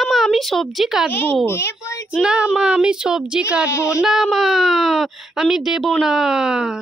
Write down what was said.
মা, আমি সবজি কাটবো। না মা, আমি সবজি কাটবো। না মা, আমি দেব না।